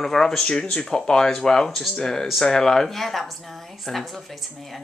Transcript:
One of our other students who popped by as well, just to say hello. Yeah, that was nice. That was lovely to meet.